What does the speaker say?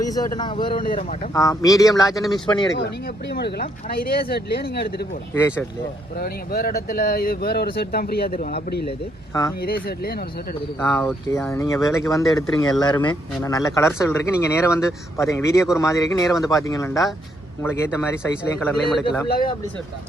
Shirt நாங்கள் வேறு ஒன்று தர மாட்டோம். Medium large mix பண்ணி எடுக்கலாம். நீங்கள் எப்படியும் எடுக்கலாம். ஆனால் இதே ஷர்ட்லேயே நீங்கள் எடுத்துகிட்டு போகலாம். இதே ஷர்ட்லேயே. அப்புறம் நீங்கள் வேறு இடத்துல இது வேற ஒரு ஷர்ட் தான் ஃப்ரீயாக தருவாங்க. அப்படி இல்லை இது. நீங்கள் இதே ஷர்ட்லேயே இன்னொரு ஷர்ட் எடுத்துகிட்டு போகலாம். ஓகே. நீங்கள் வேலைக்கு வந்து எடுத்துருங்க எல்லாருமே. ஏன்னா நல்ல கலர்ஸ்கள் இருக்குது. நீங்கள் நேராக வந்து பார்த்தீங்க, வீடியோக்கு ஒரு மாதிரி இருக்குது. நேராக வந்து பார்த்தீங்கன்னா உங்களுக்கு ஏற்ற மாதிரி சைஸ்லேயும் கலர்லேயும் எடுக்கலாம். ஃபுல்லாகவே அப்படி ஷர்ட் தான்.